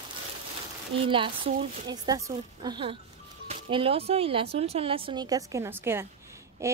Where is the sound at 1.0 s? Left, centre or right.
Centre.